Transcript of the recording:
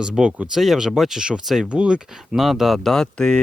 Збоку. Це я вже бачу, що в цей вулик треба дати.